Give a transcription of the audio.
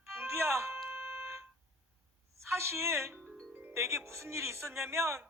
봉두야, 사실 내게 무슨 일이 있었냐면.